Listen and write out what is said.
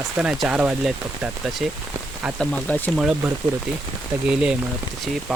जास्त नाही, 4 वाजले आहेत फक्त आत्ताशे. आता मगाशी मळप भरपूर होती, आता गेली आहे मळप तशी.